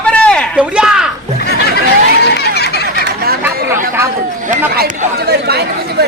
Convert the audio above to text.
எப்படியா? என்ன? பாயிண்ட்.